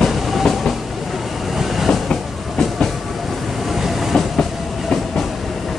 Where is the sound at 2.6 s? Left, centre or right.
Centre.